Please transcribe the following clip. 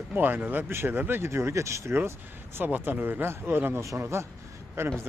Muayeneler bir şeylerle gidiyoruz, geçiştiriyoruz. Sabahtan öğle, öğlenden sonra da elimizden.